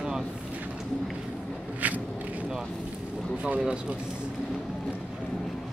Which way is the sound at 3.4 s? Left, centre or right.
Right.